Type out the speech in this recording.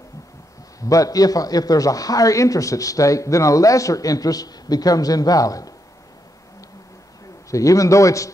But if there's a higher interest at stake, then a lesser interest becomes invalid. See, even though it's